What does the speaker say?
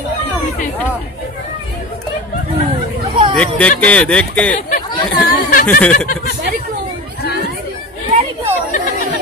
देख देख के, देख के। Very close. Very close.